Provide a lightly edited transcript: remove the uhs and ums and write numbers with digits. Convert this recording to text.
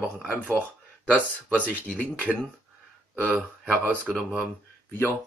Machen einfach das, was sich die Linken herausgenommen haben. Wir